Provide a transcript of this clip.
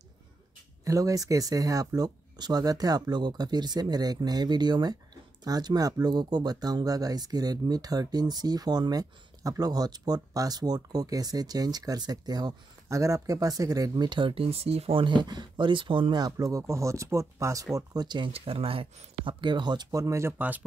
Hello guys, कैसे हैं आप लोग। स्वागत है आप लोगों का फिर से मेरे एक नए वीडियो में। आज मैं आप लोगों को बताऊंगा गाइस कि Redmi 13C phone में आप लोग हॉटस्पॉट पासवर्ड को कैसे चेंज कर सकते हो। अगर आपके पास एक Redmi 13C phone है और इस फ़ोन में आप लोगों को हॉटस्पॉट पासवर्ड को चेंज करना है, आपके हॉटस्पॉट में जो पासवर्ड